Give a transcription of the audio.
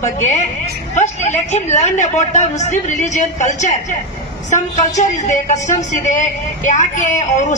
ಬಗ್ಗೆ. First let him learn about the Muslim religion culture. Some culture ಇದೆ, customs ಇದೆ. ಯಾಕೆ ಅವರು.